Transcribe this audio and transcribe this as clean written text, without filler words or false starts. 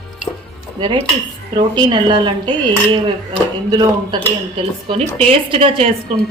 Varieties protein వెళ్ళాలంటే ఏ ఏ ఎందులో ఉంటుంది అని తెలుసుకొని టేస్ట్గా చేసుకుంటే.